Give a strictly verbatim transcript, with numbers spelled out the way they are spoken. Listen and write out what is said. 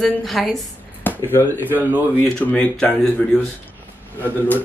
Highs. If you all, if you all know, we used to make challenges videos. At the